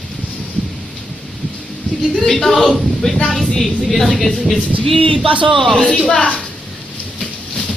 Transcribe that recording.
Sige, diretso. Bitaw! Wait lang, easy. Sige, sige, sige. Sige, pasok! Easy pa!